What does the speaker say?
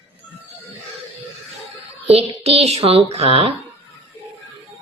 একটি সংখ্যা।